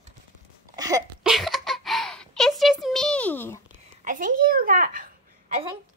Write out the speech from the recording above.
It's just me. I think you got. I think.